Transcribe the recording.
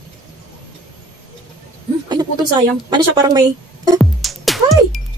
Ay, naputol, sayang. Ano siya, parang may... Ay!